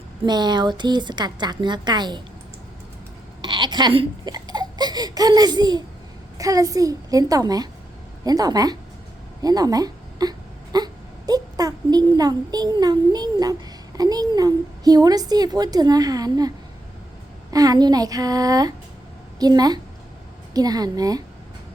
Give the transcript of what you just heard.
แมวที่สกัดจากเนื้อไก่ แอะคัน คันละสิ คันละสิ เล่นต่อไหม เล่นต่อไหม เล่นต่อไหมอ่ะอ่ะติ๊กตักนิ่งนองนิ่งนองนิ่งนองอ่ะนิ่งนอง หิวแล้วสิ พูดถึงอาหารน่ะ อาหารอยู่ไหนคะ กินไหม กินอาหารไหม